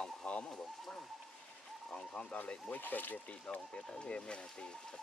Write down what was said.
ក្រហមហ៎បង បាទ ក្រហមដល់លេខ1ចុចវា2ដងទៀតទៅវាមាននាទី។